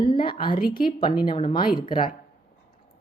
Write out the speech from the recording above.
நல்ல அறிக்கை பண்ணினவனுமாய் இருக்கிறாய்.